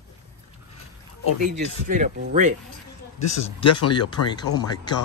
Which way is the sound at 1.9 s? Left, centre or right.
Right.